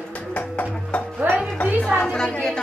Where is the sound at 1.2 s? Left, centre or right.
Right.